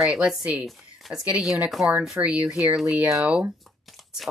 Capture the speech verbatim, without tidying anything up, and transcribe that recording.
All right, let's see. Let's get a unicorn for you here, Leo. It's